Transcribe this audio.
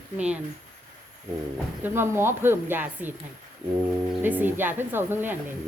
แม่น โอ้ จนว่าหมอเพิ่มยาฉีดให้ โอ้ ได้ฉีดยาทั้งเช้าทั้งแลงเลย